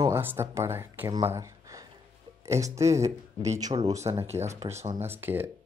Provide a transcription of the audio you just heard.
Hasta para quemar. Este dicho lo usan aquellas personas que